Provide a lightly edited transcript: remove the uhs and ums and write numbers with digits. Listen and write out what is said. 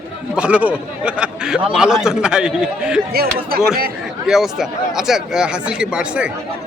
ভালো ভালো তো নাই, কি অবস্থা। আচ্ছা, হাসিল কি বাড়ছে?